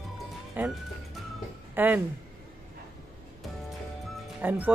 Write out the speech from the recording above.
And N. N for